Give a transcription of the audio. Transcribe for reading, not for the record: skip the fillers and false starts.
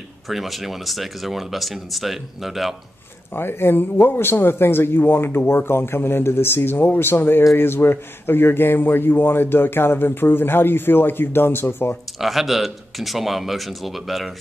Pretty much anyone in the state because they're one of the best teams in the state, no doubt. All right, and what were some of the things that you wanted to work on coming into this season? What were some of the areas of your game where you wanted to kind of improve, and how do you feel like you've done so far? I had to control my emotions a little bit better.